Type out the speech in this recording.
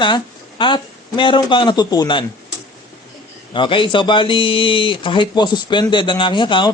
Na at meron kang natutunan. Okay, so bali kahit po suspended ang aking account,